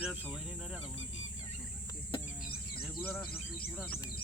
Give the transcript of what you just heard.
सवय नाही ना रे आता म्हणून ती. असं रेग्युलर असलं तर थोडं असतं.